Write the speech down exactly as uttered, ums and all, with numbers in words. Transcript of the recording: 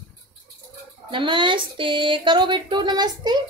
नमस्ते करो बिट्टू, नमस्ते।